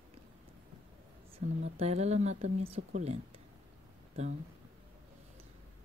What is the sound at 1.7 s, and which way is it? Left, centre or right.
Speech, right.